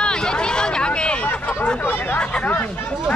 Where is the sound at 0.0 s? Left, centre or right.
Left.